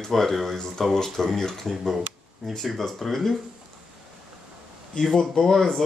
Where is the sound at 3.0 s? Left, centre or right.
Centre.